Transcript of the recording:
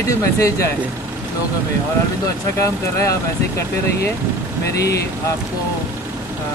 Message जाए लोगों में। और अरविंदो अच्छा काम कर रहा है, आप ऐसे ही करते रहिए। मेरी आपको।